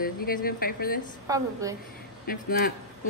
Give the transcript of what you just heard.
You guys gonna fight for this? Probably. If not,